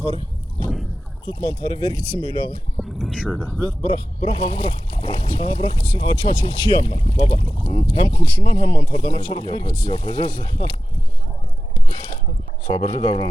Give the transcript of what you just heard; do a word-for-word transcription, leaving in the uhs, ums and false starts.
Mantarı. Tut mantarı, ver gitsin böyle abi. Şöyle. Ver, bırak. Bırak abi, bırak. Bırak. Ha, bırak gitsin, aça aça iki yandan baba. Hem kurşundan hem mantardan açarak ver Yap- gitsin. Yapacağız da. Sabırlı davran.